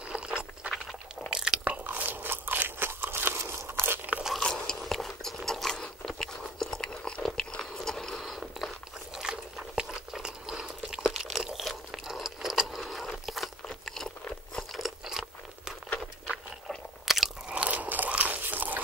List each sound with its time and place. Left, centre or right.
0.1 s a sound: centre
1.3 s biting: centre
1.6 s crunch: right
4.4 s biting: centre
9.1 s a sound: centre
15.0 s crunch: centre
16.6 s chewing: centre
17.5 s biting: right